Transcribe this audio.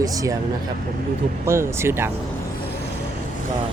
เสียงนะครับผมยูทูบเบอร์ชื่อดัง ก็